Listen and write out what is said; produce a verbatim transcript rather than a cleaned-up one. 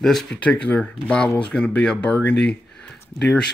This particular Bible is gonna be a burgundy deer.